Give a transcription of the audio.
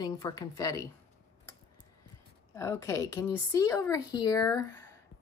Thing for confetti. Okay, can you see over here?